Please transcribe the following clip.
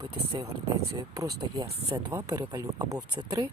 З цією гортензією. Просто я з С2 перевалю або в С3.